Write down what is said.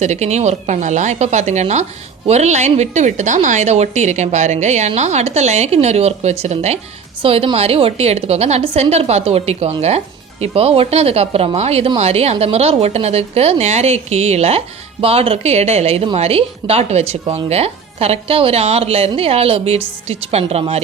இருக்குது, நீ ஒர்க் பண்ணலாம். இப்போ பார்த்தீங்கன்னா ஒரு லைன் விட்டு விட்டு தான் நான் இதை ஒட்டி இருக்கேன் பாருங்கள். ஏன்னா அடுத்த லைனுக்கு இன்னொரு ஒர்க் வச்சுருந்தேன். ஸோ இது மாதிரி ஒட்டி எடுத்துக்கோங்க. நடு சென்டர் பார்த்து ஒட்டிக்கோங்க. இப்போது ஒட்டினதுக்கு அப்புறமா இது மாதிரி அந்த மிரர் ஒட்டினதுக்கு நேரே கீழே பார்டருக்கு இடையில இது மாதிரி டாட் வச்சுக்கோங்க. கரெக்டாக ஒரு 6லேருந்து 7 பீட்ஸ் ஸ்டிச் பண்ணுற மாதிரி.